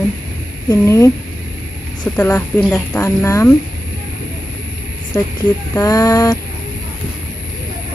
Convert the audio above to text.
Ini setelah pindah tanam sekitar